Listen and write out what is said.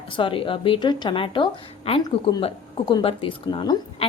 Beetroot, tomato and cucumber తీసుకున్నాను. And.